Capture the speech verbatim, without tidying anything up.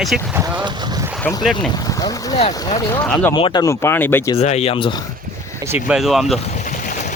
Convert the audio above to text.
આશિક, complete ને? Complete ready હો. આમ તો મોટરનું પાણી બાકી જાય. આમ જો આશિકભાઈ, જો આમ જો.